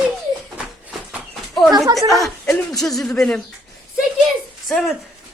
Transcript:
10 bitti. Ah, elim çözüldü benim. 8. Sermet.